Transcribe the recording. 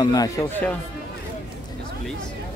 Начался.